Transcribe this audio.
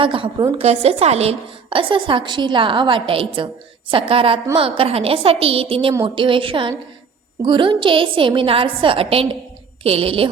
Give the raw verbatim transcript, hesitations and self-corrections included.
घाबरून कसं चालेल असं साक्षीला वाटायचं. सकारात्मक राहण्यासाठी तिने मोटिवेशन गुरूंचे सेमिनार्स अटेंड केलेले.